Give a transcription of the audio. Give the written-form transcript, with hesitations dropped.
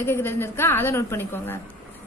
விளக்குகிறதுன்னு இருக்கா, அதை நோட் பண்ணிக்கோங்க.